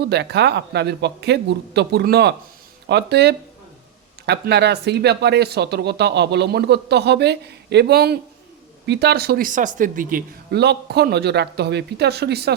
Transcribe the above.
দেখা আপনাদের পক্ষে গুরুত্বপূর্ণ। অতএব আপনারা সেই ব্যাপারে সতর্কতা অবলম্বন করতে হবে এবং পিতার শরীর স্বাস্থ্যের দিকে লক্ষ্য নজর রাখতে হবে। পিতার শরীর স্বাস্থ্য।